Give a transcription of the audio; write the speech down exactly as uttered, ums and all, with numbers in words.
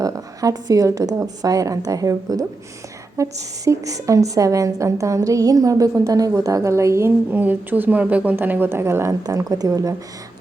Add fuel to the fire ಅಂತ ಹೇಳ್ಬೋದು. At six and sevens ಅಂತ ಅಂದರೆ ಏನು ಮಾಡಬೇಕು ಅಂತಲೇ ಗೊತ್ತಾಗಲ್ಲ, ಏನು ಚೂಸ್ ಮಾಡಬೇಕು ಅಂತಲೇ ಗೊತ್ತಾಗಲ್ಲ ಅಂತ ಅನ್ಕೋತೀವಲ್ವ.